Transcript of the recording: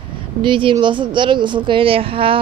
2-3 বছর ধরে গোসল গরি নাই।